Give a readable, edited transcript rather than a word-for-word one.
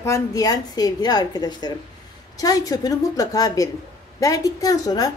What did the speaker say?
Yapan diyen sevgili arkadaşlarım. Çay çöpünü mutlaka verin. Verdikten sonra